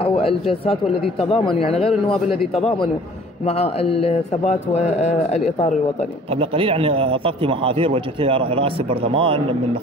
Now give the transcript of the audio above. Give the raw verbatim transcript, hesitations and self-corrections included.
الجلسات والذي تضامنوا، يعني غير النواب الذي تضامنوا مع الثبات والإطار الوطني. قبل قليل يعني أطلقت محاذير وجهت رئاسة البرلمان من.